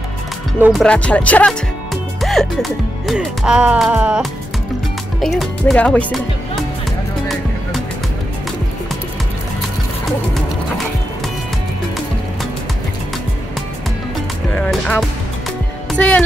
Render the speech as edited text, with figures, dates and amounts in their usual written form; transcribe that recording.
No bra challenge. Charot! Ayun, nag-aaway sila. So, yan.